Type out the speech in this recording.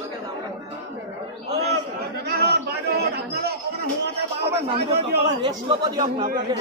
Rest ল'ব দিয়ক।